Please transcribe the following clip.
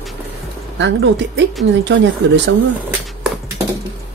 Là cái đồ tiện ích dành cho nhà cửa đời sống thôi.